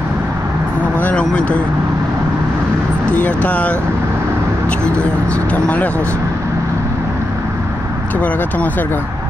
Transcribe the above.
Vamos a poner el aumento ahí. Este ya está chiquito, ya está más lejos. Este para acá está más cerca.